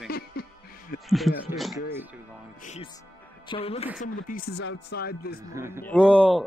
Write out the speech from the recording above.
Yeah, it's great. Too long. Shall we look at some of the pieces outside this? Well,